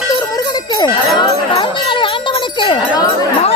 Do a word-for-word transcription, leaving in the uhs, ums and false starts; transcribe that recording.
முருகனுக்கு, பழனிமலை ஆண்டவனுக்கு.